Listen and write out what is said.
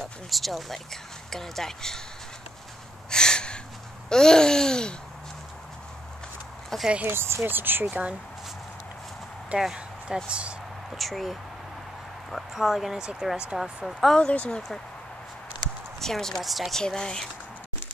I'm still, like, gonna die. Ugh. Okay, here's a tree gone. There, that's the tree. We're probably gonna take the rest off of... Oh, there's another part. Camera's about to die. Okay, bye.